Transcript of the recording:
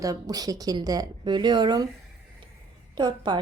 Da bu şekilde bölüyorum. 4 parça.